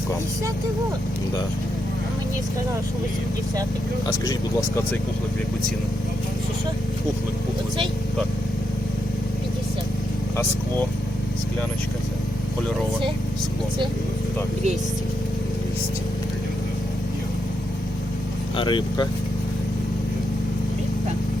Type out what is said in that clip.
50-й год. Да. А мені сказали, що 80-й. А скажіть, будь ласка, цей кухлик в яку ціну? Що що? Кухлик, кухлик. Оцей? Так. 50. А скло, скляночка ця кольорова. Це? Скло. Це? Так. 200. 200. А рибка? Рибка.